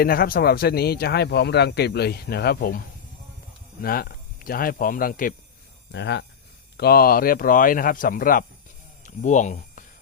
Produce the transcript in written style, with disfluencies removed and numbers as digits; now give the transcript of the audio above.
นะครับสำหรับเส้นนี้จะให้พร้อมรังเก็บเลยนะครับผม นะจะให้พร้อมรังเก็บ นะฮะ ก็เรียบร้อยนะครับสำหรับ บ่วง